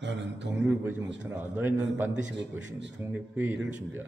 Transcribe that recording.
독립을 보지 못하나 너희는 반드시 볼 것이니 독립 후의 일을 준비하라.